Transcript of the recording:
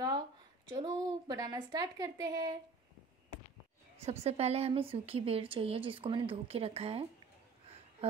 चलो बनाना स्टार्ट करते हैं। सबसे पहले हमें सूखी बेर चाहिए जिसको मैंने धो के रखा है।